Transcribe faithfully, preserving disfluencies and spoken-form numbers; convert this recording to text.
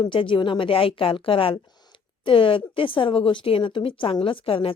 तुमच्या जीवनामध्ये ऐकाल, कराल, ते सर्व गोष्टी आहे ना तुम्ही चांगलंच करण्याचा.